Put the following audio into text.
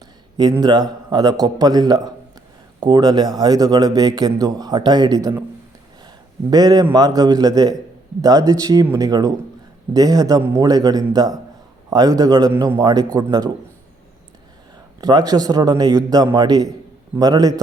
ಇಂದ್ರ ಅದಕ್ಕೊಪ್ಪಲಿಲ್ಲ. ಕೂಡಲೇ ಆಯುಧಗಳು ಬೇಕೆಂದು ಹಠ ಹಿಡಿದನು. ಬೇರೆ ಮಾರ್ಗವಿಲ್ಲದೆ ದಧೀಚಿ ಮುನಿಗಳು ದೇಹದ ಮೂಳೆಗಳಿಂದ ಆಯುಧಗಳನ್ನು ಮಾಡಿಕೊಂಡರು. ರಾಕ್ಷಸರೊಡನೆ ಯುದ್ಧ ಮಾಡಿ ಮರಳಿ.